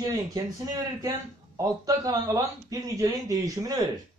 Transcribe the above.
Niceliğin kendisini verirken altta kalan alan bir niceliğin değişimini verir.